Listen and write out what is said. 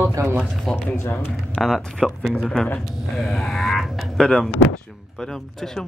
Gavin likes to flop things around. I like to flop things around. Ba-dum, tishum, ba-dum, tishum.